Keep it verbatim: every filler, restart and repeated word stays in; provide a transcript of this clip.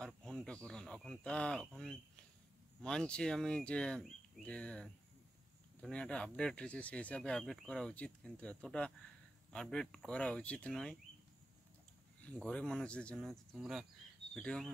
আর ফোনটা করুন। এখন তা এখন মানছি আমি যে যে দুনিয়াটা আপডেট হয়েছে, সেই হিসাবে আপডেট করা উচিত, কিন্তু এতটা আপডেট করা উচিত নয় গরিব মানুষদের জন্য। তোমরা ভিডিও।